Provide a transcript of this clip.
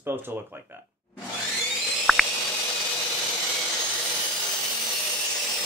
Supposed to look like that.